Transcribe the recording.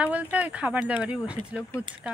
বলতে ওই খাবার দাবারই বসেছিল, ফুচকা।